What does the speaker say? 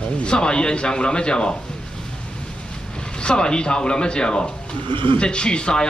沙白鱼烟肠有人欲食无？沙白鱼头有人欲食无？这去鳃。